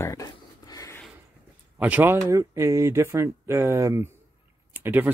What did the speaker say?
I tried out a different